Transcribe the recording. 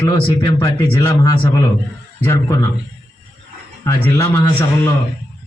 లో CPM party జిల్లా మహాసభలు జరుపుకున్నాం. ఆ జిల్లా మహాసభల్లో